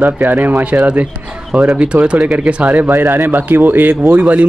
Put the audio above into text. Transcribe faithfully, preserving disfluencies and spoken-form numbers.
प्यारे हैं माशाल्लाह से। और अभी थोड़े थोड़े करके सारे बाहर आ रहे हैं। बाकी वो एक वो ही वाली।